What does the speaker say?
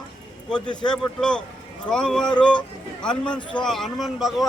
కొద్దిసేపట్లో స్వామివారు హనుమాన్ భగవాన్.